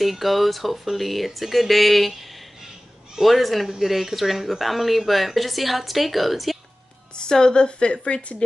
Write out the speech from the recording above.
Day goes. Hopefully it's a good day. Well, it is gonna be a good day because we're gonna be with family, but just see how today goes. Yeah. So the fit for today.